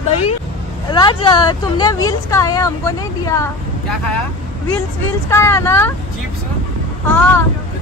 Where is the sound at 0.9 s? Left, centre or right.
Centre.